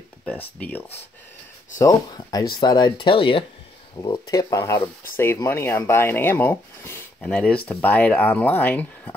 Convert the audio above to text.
The best deals. So I just thought I'd tell you a little tip on how to save money on buying ammo, and that is to buy it online.